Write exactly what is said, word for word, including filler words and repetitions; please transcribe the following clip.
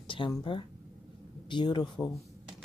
Timber. Beautiful.